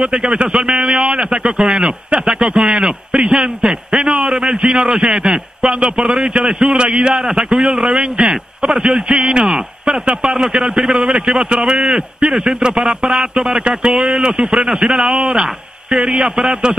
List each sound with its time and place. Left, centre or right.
0.0 s a man's voice: right
2.2 s a man's voice: right
7.2 s a man's voice: centre
13.3 s a man's voice: right
14.8 s a man's voice: right